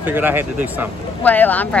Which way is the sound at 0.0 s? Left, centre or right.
Centre.